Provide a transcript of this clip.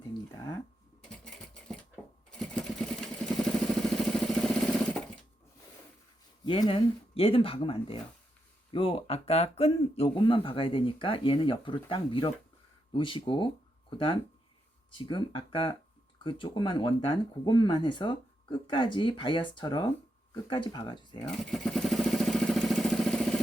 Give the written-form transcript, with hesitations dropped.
됩니다. 얘는 박으면 안 돼요. 요 아까 끈 요것만 박아야 되니까 얘는 옆으로 딱 밀어 놓으시고, 그 다음 지금 아까 그 조그만 원단 그것만 해서 끝까지 바이어스처럼 끝까지 박아주세요.